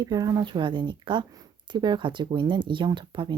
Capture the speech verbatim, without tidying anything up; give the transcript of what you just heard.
T별 하나 줘야 되니까 T별 가지고 있는 이형 접합.